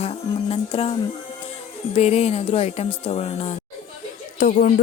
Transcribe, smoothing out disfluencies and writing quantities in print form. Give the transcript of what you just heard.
ನಂತರ ಬೇರೆ ಏನಾದರೂ ಐಟಮ್ಸ್ ತೊಗೊಳ್ಳೋಣ. ತೊಗೊಂಡು.